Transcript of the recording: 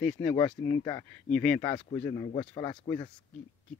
Tem esse negócio de muita inventar as coisas, não. Eu gosto de falar as coisas que